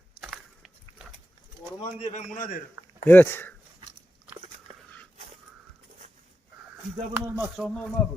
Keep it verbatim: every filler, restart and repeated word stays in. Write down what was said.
Orman diye ben buna derim. Evet. Kitabın olmazsa normal bu.